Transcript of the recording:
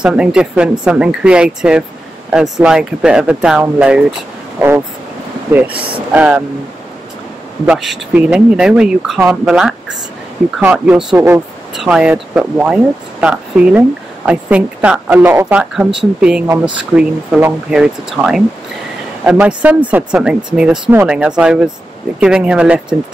Something different, something creative, as like a bit of a download of this rushed feeling, you know, where you can't relax, you can't, you're sort of tired but wired, that feeling. I think that a lot of that comes from being on the screen for long periods of time. And my son said something to me this morning as I was giving him a lift into